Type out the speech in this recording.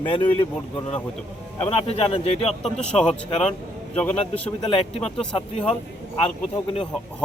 Manually vote গণনা হতো। এবং আপনি জানেন যে এটি অত্যন্ত সহজ, কারণ জগন্নাথ বিশ্ববিদ্যালয়ে একটি মাত্র ছাত্রী হল, আর কোথাও কোনো।